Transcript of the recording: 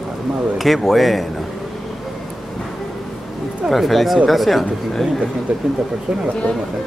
Armado de Qué bueno. Está Pero felicitaciones. Para 150, 180 personas las podemos.